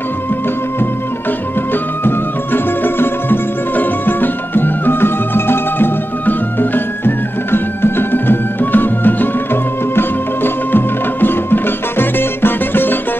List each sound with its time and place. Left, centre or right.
2.0 s music: left